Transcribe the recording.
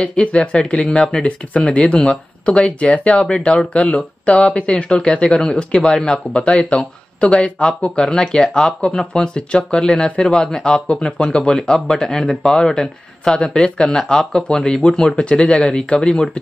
इस वेबसाइट की लिंक मैं अपने डिस्क्रिप्शन में दे दूंगा। तो गाइस जैसे आप अपडेट डाउनलोड कर लो तो आप इसे इंस्टॉल कैसे करोगे उसके बारे में आपको बता देता हूँ। तो गाइस आपको करना क्या है, आपको अपना phone switch off कर लेना है। फिर बाद में आपको अपने फ़ोन का volume up button and then power button साथ में प्रेस करना है। आपका phone reboot mode पर चले जाएगा, रिकवरी मोड पर।